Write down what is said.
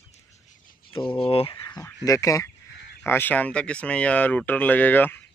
तो देखें आज शाम तक इसमें यह रूटर लगेगा।